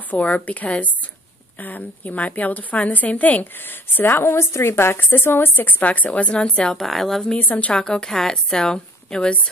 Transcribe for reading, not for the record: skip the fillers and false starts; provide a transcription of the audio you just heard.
For, because you might be able to find the same thing. So that one was $3. This one was $6. It wasn't on sale, but I love me some Chococat, so it was